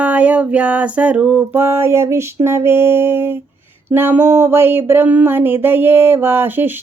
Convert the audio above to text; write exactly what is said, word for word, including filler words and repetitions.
వ్యాసరూపాయ విష్ణవే నమో వై బ్రహ్మనిధయే వాసిష్ఠ.